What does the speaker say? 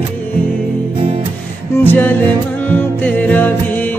जल मन तेरा भी।